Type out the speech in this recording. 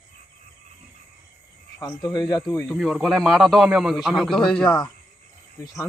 শান্ত হয়ে যা তুই। তুমি ওর গলায় মারা দাও, আমি ওকে শান্ত হয়ে যা। তুই শান্ত।